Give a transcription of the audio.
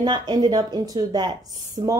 Not ending up into that small